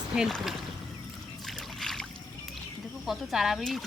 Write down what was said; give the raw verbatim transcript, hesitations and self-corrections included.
Fail পুরো। দেখো কত চারা বেরিয়েছে।